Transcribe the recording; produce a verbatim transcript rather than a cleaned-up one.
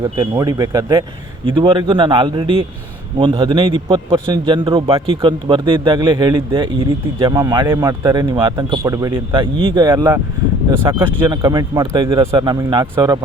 ಆಗುತ್ತೆ ನೋಡಿ ಬೇಕಾದರೆ. ಇದುವರೆಗೂ ನಾನು ಆಲ್ರೆಡಿ ಒಂದು ಹದಿನೈದು ಇಪ್ಪತ್ತು ಪರ್ಸೆಂಟ್ ಜನರು ಬಾಕಿ ಕಂತು ಬರದೇ ಇದ್ದಾಗಲೇ ಹೇಳಿದ್ದೆ, ಈ ರೀತಿ ಜಮಾ ಮಾಡೇ ಮಾಡ್ತಾರೆ, ನೀವು ಆತಂಕ ಪಡಬೇಡಿ ಅಂತ. ಈಗ ಎಲ್ಲ ಸಾಕಷ್ಟು ಜನ ಕಮೆಂಟ್ ಮಾಡ್ತಾ ಇದ್ದೀರಾ, ಸರ್ ನಮಗೆ ನಾಲ್ಕು ಸಾವಿರ.